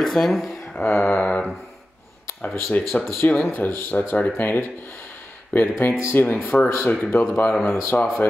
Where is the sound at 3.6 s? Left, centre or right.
Left.